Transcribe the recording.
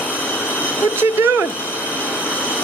What you doing?